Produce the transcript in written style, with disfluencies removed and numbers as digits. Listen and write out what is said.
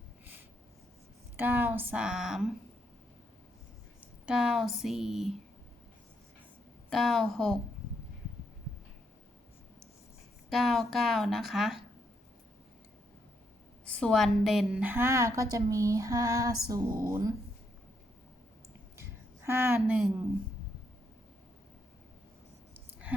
93 94 96 99 นะคะ ส่วนเด่น 5 ก็จะมี 50 51